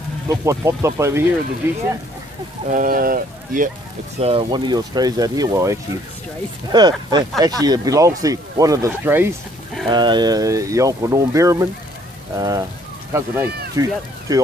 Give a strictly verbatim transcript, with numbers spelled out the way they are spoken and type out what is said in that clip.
Look what popped up over here in the G C. Yeah. Uh, yeah, it's uh, one of your strays out here. Well, actually, Strays. Actually, it belongs to one of the strays. Uh, your Uncle Norm Berryman, uh, cousin, eh? Two, Yep. two.